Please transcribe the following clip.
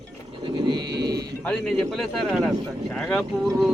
అది నేను చెప్పలేదు సార్, ఆడ షాగాపూర్.